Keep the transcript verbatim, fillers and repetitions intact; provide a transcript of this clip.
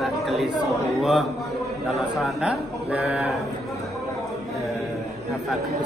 ကလေးစောဝဒါလာဆာနာလေ เอ่อ apa.